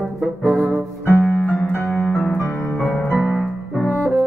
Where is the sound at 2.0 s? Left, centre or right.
Centre.